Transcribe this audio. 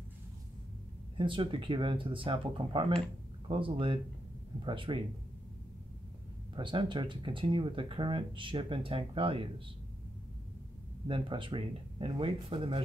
Insert the cuvette into the sample compartment, close the lid, and press read. Press enter to continue with the current ship and tank values. Then press read and wait for the measurement.